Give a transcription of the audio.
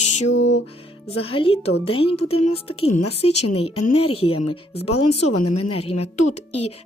Що взагалі-то день буде у нас такий насичений енергіями, збалансованими енергіями. Тут і